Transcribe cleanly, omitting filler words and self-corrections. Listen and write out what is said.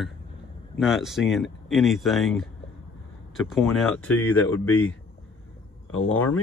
Not seeing anything to point out to you that would be alarming.